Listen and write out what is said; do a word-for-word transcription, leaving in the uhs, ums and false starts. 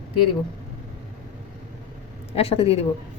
দিয়ে দিব, একসাথে দিয়ে দিব।